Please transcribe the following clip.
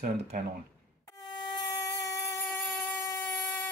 Turn the pen on.